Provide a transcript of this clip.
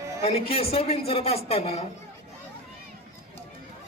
आणि केस विंचरत असताना.